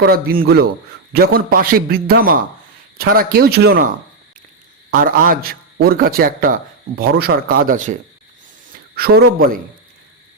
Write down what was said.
করার দিনগুলো, যখন পাশে বৃদ্ধা মা ছাড়া কেউ ছিল না, আর আজ ওর কাছে একটা ভরসার কাঁধ আছে। সৌরভ বলে,